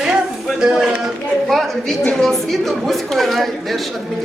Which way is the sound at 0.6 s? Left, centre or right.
Centre.